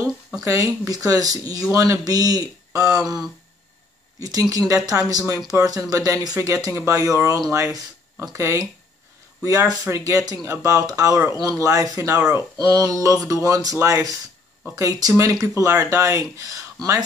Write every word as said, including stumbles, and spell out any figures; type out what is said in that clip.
Okay, because you want to be, um, you're thinking that time is more important, but then you're forgetting about your own life, okay? We are forgetting about our own life and our own loved one's life, okay? Too many people are dying. My